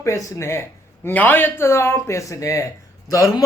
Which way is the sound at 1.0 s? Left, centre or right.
Left.